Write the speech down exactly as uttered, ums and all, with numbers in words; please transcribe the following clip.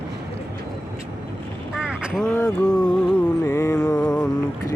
ফাগুনে মন।